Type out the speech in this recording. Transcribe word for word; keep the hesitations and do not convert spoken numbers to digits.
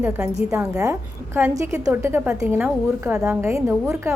இந்த கஞ்சி தாங்க. கஞ்சிக்கு தொட்டுக்க பார்த்தீங்கன்னா ஊறுகாய் தாங்க. இந்த ஊறுகாய்.